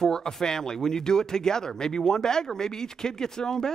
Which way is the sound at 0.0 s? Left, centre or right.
Centre.